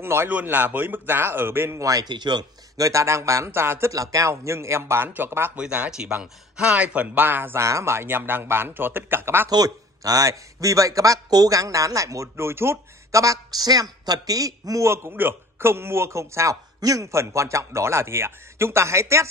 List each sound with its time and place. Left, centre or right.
0.0 s a man's voice: right
0.3 s a man's voice: right
1.8 s a man's voice: right
3.9 s a man's voice: right
5.6 s speech: centre; by 7.5 s right
7.5 s a man's voice: right
9.6 s speech: right
12.4 s a man's voice: right
13.1 s a woman's voice: right
14.0 s speech: right
14.9 s a man's voice: right
16.8 s a man's voice: right